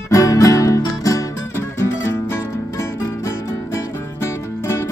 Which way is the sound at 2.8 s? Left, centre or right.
Left.